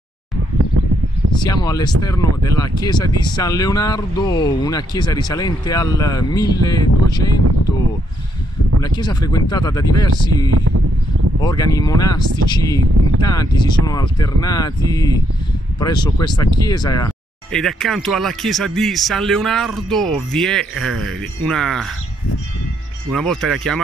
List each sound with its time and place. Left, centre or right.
1.4 s speech: centre
8.8 s speech: centre
10.5 s speech: right
11.4 s speech: centre
23.1 s speech: centre